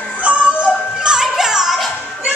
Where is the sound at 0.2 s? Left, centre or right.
Right.